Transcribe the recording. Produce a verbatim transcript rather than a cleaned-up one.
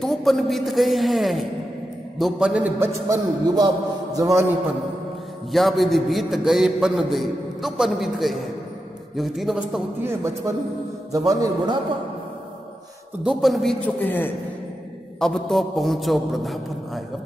दो पन बीत गए हैं। दो पन यानी बचपन, युवा, जवानीपन, या विधि बीत गए पन गए, दो पन बीत गए हैं। क्योंकि तीन अवस्था होती है, बचपन, जवानी, बुढ़ापा। तो दो पन बीत चुके हैं, अब तो पहुंचो वृद्धापन आएगा।